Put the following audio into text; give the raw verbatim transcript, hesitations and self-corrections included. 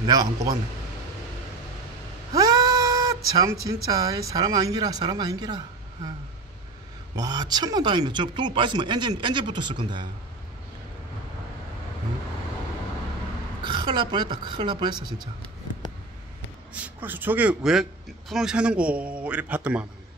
내가 안 꼽았네. 아, 참 진짜 사람 아닌기라, 사람 아닌기라. 아. 와, 천만 다행이면 저 둘 빠있으면 엔진 엔진 붙었을 건데. 응? 큰일 날 뻔했다. 큰일 날 뻔했어 진짜. 그래서 저게 왜 구덩이 새는 거 이렇게 봤더만.